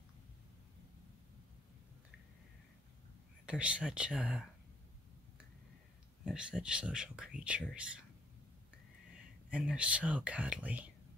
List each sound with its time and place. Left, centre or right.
3.4 s speech: centre
6.2 s speech: centre
9.5 s speech: centre